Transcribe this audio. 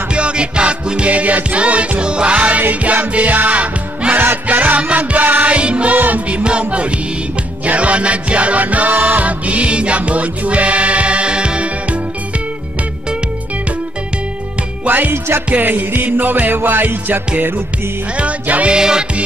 Gĩkakunyeria cũcũ warĩithia mbĩa marakara mangai mũmbi mũmbũri njiarwa na njiarwa no nginya mũnjue. Waicha kehiri nowe waicha keruti. Njawe.